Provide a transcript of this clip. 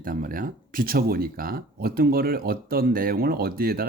있단 말이야. 비춰보니까 어떤 거를 어떤 내용을 어디에다가.